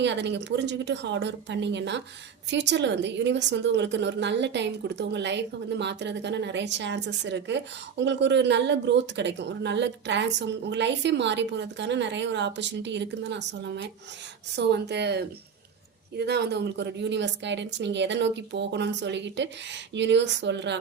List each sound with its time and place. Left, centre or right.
0.0 s a woman's voice: right